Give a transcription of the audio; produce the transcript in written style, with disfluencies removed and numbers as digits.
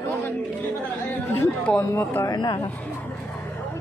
Phone motor na.